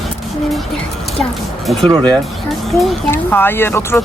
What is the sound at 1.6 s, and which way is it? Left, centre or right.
Speech, centre.